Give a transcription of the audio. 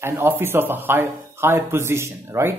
An office of a high, high position, right?